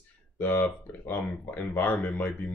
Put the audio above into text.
The environment might be